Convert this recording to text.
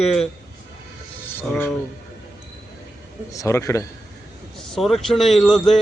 ಸಂರಕ್ಷಣೆ. ಸಂರಕ್ಷಣೆ ಇಲ್ಲದೆ.